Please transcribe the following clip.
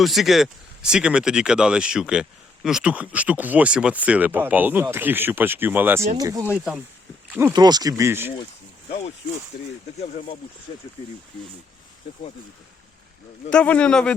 Ну, скільки ми тоді кидали щуки? Ну, штук 8 від сили попало. Ну, таких щупачків малесеньких. Ні, ну були там. Ну, трошки більше. 8. Да ось ось три. Так я вже, мабуть, ще чотири вкинув. Це хватить. Та вони на.